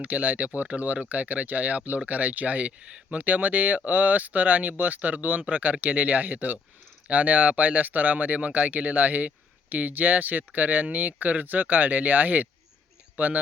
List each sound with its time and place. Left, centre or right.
0.0 s speech: right
2.8 s speech: right
3.2 s speech: right
7.1 s speech: right